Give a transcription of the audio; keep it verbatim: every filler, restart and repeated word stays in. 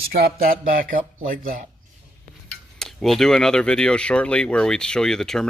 Strap that back up like that. We'll do another video shortly where we show you the terminal.